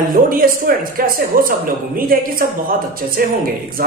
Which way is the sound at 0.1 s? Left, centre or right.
Right.